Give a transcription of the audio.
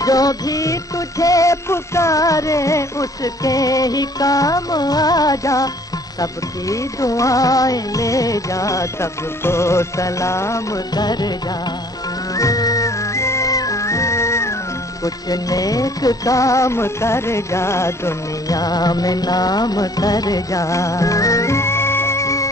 जो भी तुझे पुकारे उसके ही काम आ जा, सबकी दुआएं ले जा, सबको सलाम कर जा। कुछ नेक काम कर जा, दुनिया में नाम कर जा।